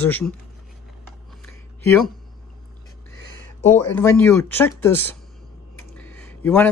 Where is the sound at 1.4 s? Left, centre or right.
Centre.